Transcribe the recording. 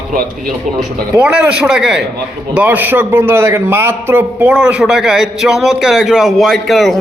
মাত্র আজকের জন্য 1500 টাকা। 1500 টাকায়। মাত্র 1500। দর্শক বন্ধুরা দেখেন, মাত্র 1500 টাকায় চমৎকার একজোড়া হোয়াইট কালার।